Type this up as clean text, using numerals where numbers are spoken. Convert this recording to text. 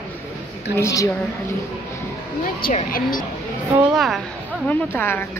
Miss Dior ali. Não é Dior, é Mi. Paola, vamos tá.